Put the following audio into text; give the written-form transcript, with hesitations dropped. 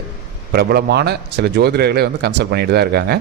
பிரபலமான சில ஜோதிடர்களே வந்து கன்சல்ட் பண்ணிட்டு தான் இருக்காங்க.